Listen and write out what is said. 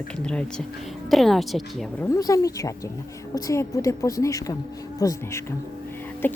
Таке нравится. 13 євро. Ну, замечательно. Оце як буде по знижкам, по знижкам.